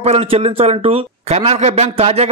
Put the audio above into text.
రూపాయలను చెల్లించాలంటూ కర్ణాటక బ్యాంక్ తాజాగా